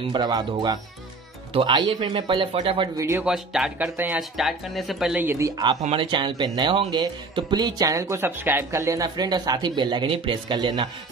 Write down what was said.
बर्बाद होगा। तो आइए फिर मैं पहले फटाफट वीडियो को स्टार्ट करते हैं। स्टार्ट करने से पहले यदि आप हमारे चैनल पे नए होंगे तो प्लीज चैनल को सब्सक्राइब कर लेना फ्रेंड, और साथ ही बेल आइकन भी प्रेस कर लेना।